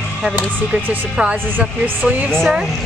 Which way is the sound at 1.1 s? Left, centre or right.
Centre.